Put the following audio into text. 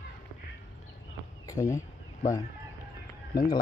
ឃើញទេបាទហ្នឹង។